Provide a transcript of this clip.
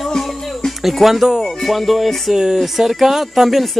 Y cuando es cerca, también se